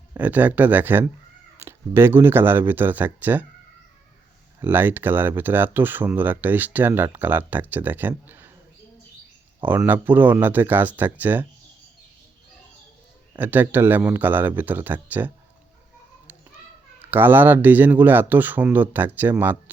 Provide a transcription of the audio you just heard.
এটা একটা দেখেন বেগুনি কালারের ভিতরে থাকছে, লাইট কালারের ভিতরে এত সুন্দর একটা স্ট্যান্ডার্ড কালার থাকছে। দেখেন ওড়না, পুরো ওড়নাতে কাজ থাকছে। এটা একটা লেমন কালারের ভিতরে থাকছে। কালার আর ডিজাইনগুলো এত সুন্দর থাকছে, মাত্র।